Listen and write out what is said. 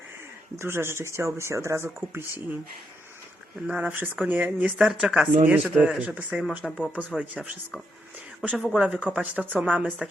Duże rzeczy chciałoby się od razu kupić i no, na wszystko nie starcza kasy, No, nie? Niestety. Żeby sobie można było pozwolić na wszystko. Muszę w ogóle wykopać to, co mamy z takich.